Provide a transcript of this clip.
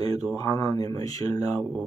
때에도 하나님을 신뢰하고.